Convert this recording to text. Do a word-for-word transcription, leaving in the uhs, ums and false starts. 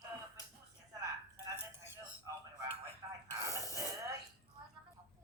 ธอเป็นผู้เสียสละ ฉะนั้นเล่นไทเกอร์เอาไปวางไว้ใต้ขามันเลย โอ้ยแล้วไม่